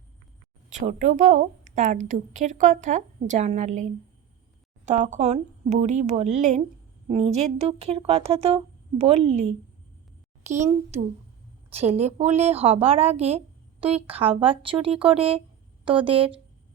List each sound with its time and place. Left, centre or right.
0.7 s a woman's voice: right
4.9 s a woman's voice: right